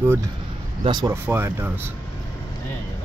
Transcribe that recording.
Good. That's what a fire does. Yeah.